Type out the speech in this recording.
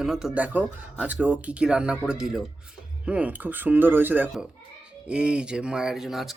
তো দেখো আজকে ও কী কী রান্না করে দিল। খুব সুন্দর হয়েছে দেখো। এই যে মায়ের জন্য আজকে।